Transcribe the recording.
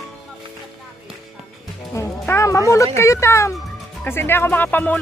Oh, Tam, mamulot kayo, Tam. Kasi hindi ako makapamulot.